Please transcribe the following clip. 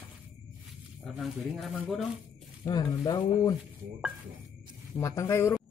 Renang piring, renang godong. Nah, daun. Matang kayak urung.